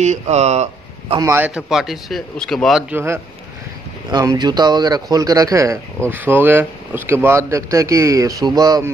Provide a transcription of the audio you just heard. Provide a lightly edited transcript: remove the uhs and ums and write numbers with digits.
हम आए थे पार्टी से, उसके बाद जो है हम जूता वगैरह खोल के रखे और सो गए। उसके बाद देखते हैं कि सुबह।